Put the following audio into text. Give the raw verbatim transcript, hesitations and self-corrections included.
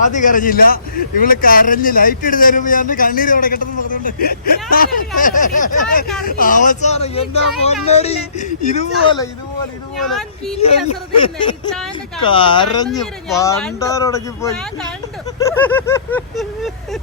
ആദ്യം കരഞ്ഞില്ല, ഇവള് കരഞ്ഞ് ലൈറ്റ് ഇട്ട് തരുമ്പോ ഞാൻ കണ്ണീര് അവിടെ കെട്ടെന്ന് പറഞ്ഞോണ്ട് അവസാനം എന്താ പൊന്നടി, ഇതുപോലെ ഇതുപോലെ ഇതുപോലെ ഞാൻ പിന്നെ ശ്രദ്ധിക്കുന്നെ. ഇച്ചായന്റെ കരഞ്ഞ് പണ്ടാരടങ്ങി പോയി. ഞാൻ കണ്ടു.